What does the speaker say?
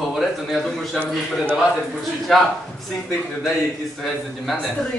Говорити, але я думаю, що я буду передавати почуття всіх тих людей, які стоять заді мене.